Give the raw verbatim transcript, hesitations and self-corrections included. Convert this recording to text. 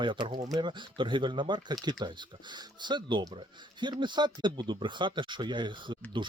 Моя торгова торгівельна марка китайська. Все добре. Фірмі САТ не буду брехати, що я їх дуже.